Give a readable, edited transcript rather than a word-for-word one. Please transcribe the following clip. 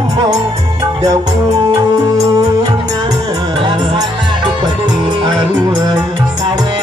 Dauna Laksana di Batu aruan. Sawe.